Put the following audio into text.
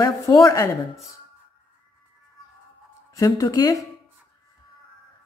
Four elements. فهمتوا كيف؟